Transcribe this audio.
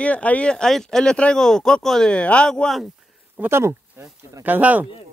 Ahí les traigo coco de agua. ¿Cómo estamos? ¿Cansados?